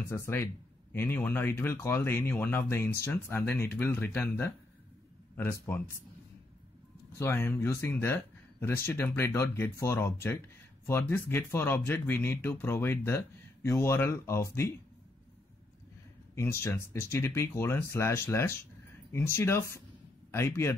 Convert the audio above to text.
Right, any one, it will call the any one of the instance and then it will return the response. So I am using the RestTemplate.getForObject. For this get for object, we need to provide the URL of the instance, http:// instead of IP.